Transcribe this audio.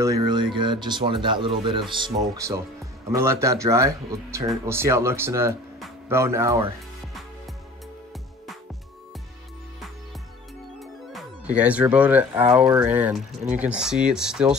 Really, really good. Just wanted that little bit of smoke, so I'm gonna let that dry. We'll see how it looks in about an hour. Okay guys, we're about an hour in, and you can see it's still